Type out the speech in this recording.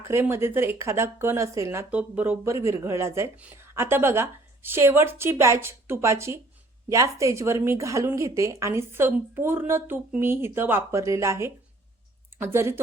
साखरेमध्ये जर एखादा कण असेल ना, तो बरोबर विरघळला जाईल. आता बघा, शेवटची बॅच तुपाची या स्टेजवर मी घालून घेते आणि संपूर्ण तूप मी इथं वापरलेलं आहे. जरी